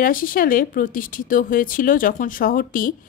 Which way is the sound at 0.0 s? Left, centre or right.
Left.